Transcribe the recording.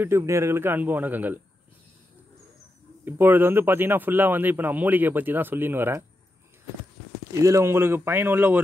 YouTube நேயர்களுக்கு அன்பு வணக்கங்கள். இப்பொழுது வந்து பார்த்திங்கன்னா ஃபுல்லாக வந்து இப்போ நான் மூலிகை பற்றி தான் சொல்லின்னு வரேன். இதில் உங்களுக்கு பயனுள்ள ஒரு